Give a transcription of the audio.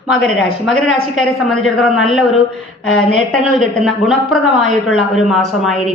മകരരാശിക്കാരെ സംബന്ധിച്ചിടത്തോളം നല്ല ഒരു നേട്ടങ്ങൾ കിട്ടുന്ന ഗുണപ്രദമായിട്ടുള്ള ഒരു മാസമായിരിക്കും.